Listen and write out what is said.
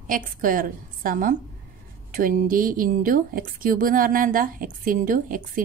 X square സമം 20 into X cube എന്ന് പറഞ്ഞാൽ എന്താ? X into X.